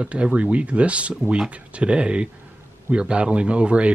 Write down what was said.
Every week. This week, today, we are battling over a